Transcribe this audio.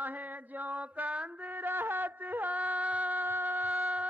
है ज्यों कंद रहत है।